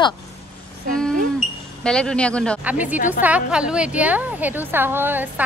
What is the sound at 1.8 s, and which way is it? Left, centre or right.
A woman's voice, centre.